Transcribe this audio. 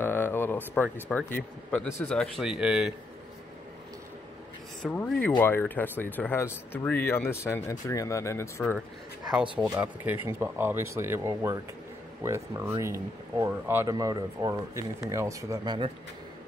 A little sparky sparky, but this is actually a 3-wire test lead, so it has 3 on this end and 3 on that end. It's for household applications, but obviously it will work with marine or automotive or anything else for that matter.